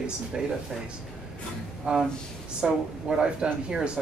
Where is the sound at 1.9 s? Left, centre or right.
Right.